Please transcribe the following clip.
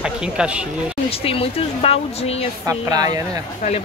Aqui em Caxias. A gente tem muitos baldinhos assim, pra praia, né? Pra levar.